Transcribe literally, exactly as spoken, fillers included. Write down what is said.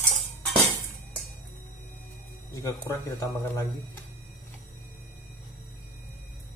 Jika kurang kita tambahkan lagi.